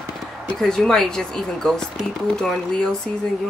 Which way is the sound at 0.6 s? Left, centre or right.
Centre.